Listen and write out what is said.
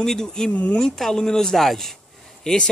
Úmido e muita luminosidade. Esse